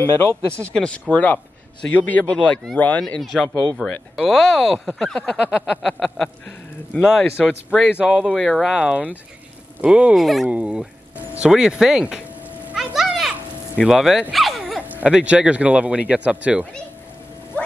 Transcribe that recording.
Middle, this is gonna squirt up. So you'll be able to like run and jump over it. Whoa! Nice, so it sprays all the way around. Ooh. So what do you think? I love it! You love it? I think Jagger's gonna love it when he gets up too. Ready?